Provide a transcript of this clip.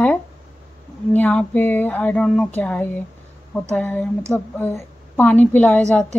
है यहाँ पे। I don't know क्या है ये होता है, मतलब पानी पिलाए जाते।